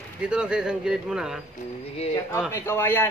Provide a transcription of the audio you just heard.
Dito lang sa isang gilid muna, ha. Sige. Shout out may kawayan.